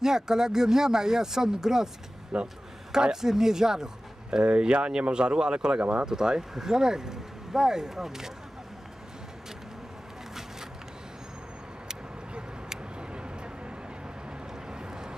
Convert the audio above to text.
Nie, kolegium nie ma, jest sąd grodzki. No. Kapsy mnie żaru. Ja nie mam żaru, ale kolega ma tutaj. Daj, daj ognia.